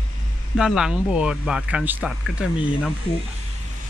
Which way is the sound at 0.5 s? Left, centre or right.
Centre.